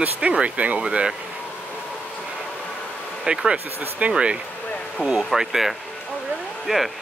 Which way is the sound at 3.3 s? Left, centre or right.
Right.